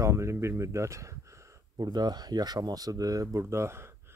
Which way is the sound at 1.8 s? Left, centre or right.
Right.